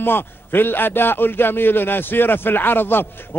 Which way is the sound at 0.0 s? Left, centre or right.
Left.